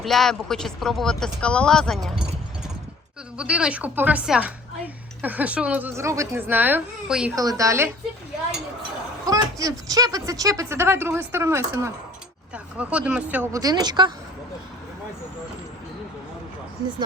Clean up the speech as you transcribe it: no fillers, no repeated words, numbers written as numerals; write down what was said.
Бляє, бо хоче спробувати скалолазання. Тут в будиночку порося. Що воно тут зробить, не знаю. Поїхали далі. Цепляется. Чепиться, чепиться, давай другою стороною, синок. Так, виходимо з цього будиночка. Не знаю.